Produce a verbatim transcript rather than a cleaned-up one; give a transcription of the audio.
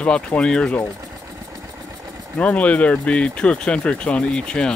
About twenty years old. Normally there'd be two eccentrics on each end.